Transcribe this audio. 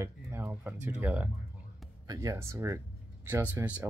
Now I'm putting two together. But yes, we're just finished.